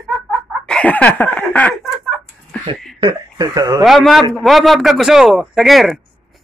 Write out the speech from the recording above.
Wa maap gaguso, Sagir.